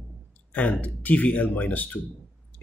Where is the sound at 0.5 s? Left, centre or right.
Left.